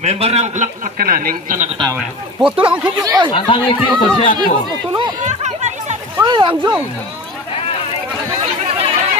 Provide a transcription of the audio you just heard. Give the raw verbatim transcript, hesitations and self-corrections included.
Member ang black pat kana ning tanah ketawa. Botol ang kubro ay. Antang itin ko siya ko. Botol. Oi, angjong.